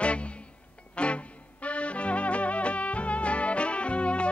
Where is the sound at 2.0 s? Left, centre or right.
Left.